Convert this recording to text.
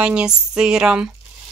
с сыром.